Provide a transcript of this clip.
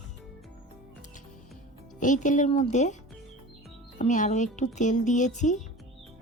এই তেলের মধ্যে আমি আরও একটু তেল দিয়েছি।